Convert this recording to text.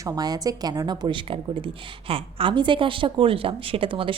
সময় আছে, কেননা পরিষ্কার করে দিই। হ্যাঁ, আমি যে কাজটা করলাম সেটা তোমাদের।